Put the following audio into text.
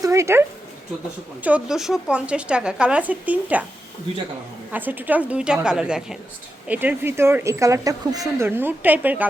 তো এটার 1450। 1450 টাকা। কালার আছে তিনটা? দুইটা কালার হবে। আচ্ছা, টোটাল দুইটা কালার দেখেন। এটার ভিতর এই কালারটা খুব সুন্দর, নুড টাইপের।